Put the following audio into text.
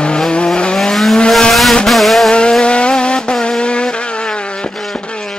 (no speech)